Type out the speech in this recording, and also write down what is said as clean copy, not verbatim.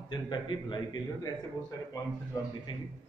जनता की भलाई के लिए। तो ऐसे बहुत सारे पॉइंट्स हैं जो आप देखेंगे।